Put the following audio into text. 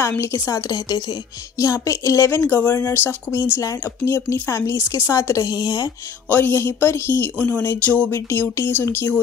Family के साथ रहते थे। यहाँ पे 11 गवर्नर्स ऑफ क्वींसलैंड अपनी अपनी फैमिलीज़ के साथ रहे हैं और यहीं पर ही उन्होंने जो भी ड्यूटीज़ उनकी।